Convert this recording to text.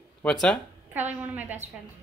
What's that? Probably one of my best friends.